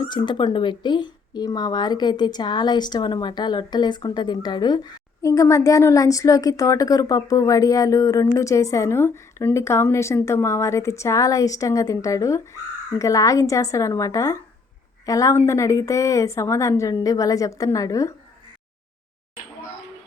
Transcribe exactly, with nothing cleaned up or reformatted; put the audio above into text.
చింతపండు పెట్టి. ఈ మా వారికి అయితే చాలా ఇష్టం అనమాట, లొట్టలు వేసుకుంటూ తింటాడు. ఇంకా మధ్యాహ్నం లంచ్లోకి తోటకూర పప్పు, వడియాలు రెండు చేశాను. రెండు కాంబినేషన్తో మా వారైతే చాలా ఇష్టంగా తింటాడు. ఇంకా లాగించేస్తాడు అనమాట. ఎలా ఉందని అడిగితే సమాధానం చూడండి, భలే చెప్తున్నాడు.